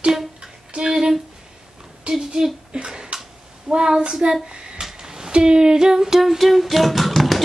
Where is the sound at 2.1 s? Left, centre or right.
Right.